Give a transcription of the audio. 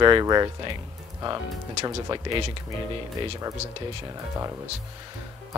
Very rare thing in terms of like the Asian community and the Asian representation. I thought it was.